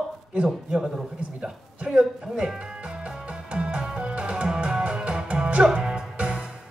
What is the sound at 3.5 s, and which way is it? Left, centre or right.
Music, right.